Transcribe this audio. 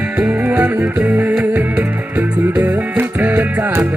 หวนคืน ที่เดิมที่เธอจาก